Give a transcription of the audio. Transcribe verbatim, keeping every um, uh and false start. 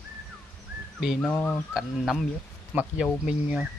Bị nó cắn năm miếng, mặc dù mình.